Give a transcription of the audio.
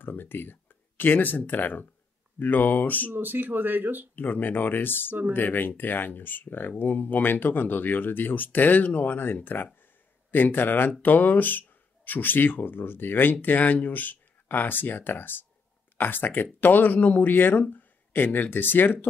Prometida. ¿Quiénes entraron? Los hijos de ellos. Los menores de 20 años. Hubo un momento cuando Dios les dijo: ustedes no van a entrar. Entrarán todos sus hijos, los de 20 años hacia atrás, hasta que todos no murieron en el desierto.